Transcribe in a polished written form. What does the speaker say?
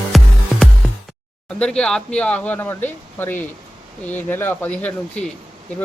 అందరికీ ఆత్మీయ ఆహ్వానం అండి. మరి ఈ నెల 17 నుంచి 20.